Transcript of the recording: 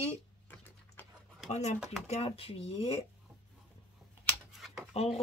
On n'a plus qu'à appuyer. On